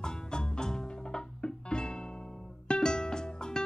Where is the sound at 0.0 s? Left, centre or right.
Left.